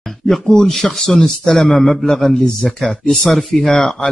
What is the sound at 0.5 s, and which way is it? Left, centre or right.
Speech, centre.